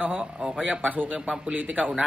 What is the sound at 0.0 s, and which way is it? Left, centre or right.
A man's voice, right.